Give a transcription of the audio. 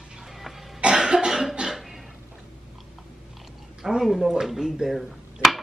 I don't even know what would be better.